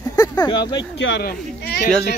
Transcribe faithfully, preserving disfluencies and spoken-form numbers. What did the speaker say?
Piyoz ikki yarim. Piyoz.